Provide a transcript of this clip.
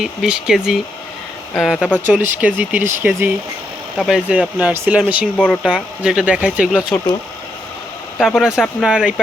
20 KG, তারপর 40 KG, 30 KG. তারপরে যে আপনার সিলার মেশিন বড়টা যেটা দেখাইছে, এগুলো ছোট। তারপর আছে আপনার এই।